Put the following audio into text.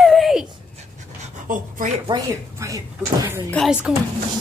Oh, right here, right here, right here. Guys, come on.